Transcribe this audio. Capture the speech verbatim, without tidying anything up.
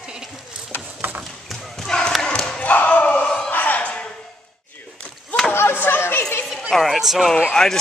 Well, I was showing basically. All right, so I just.